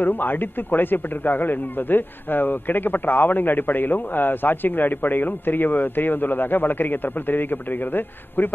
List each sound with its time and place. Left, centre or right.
0.0 s a man's voice: left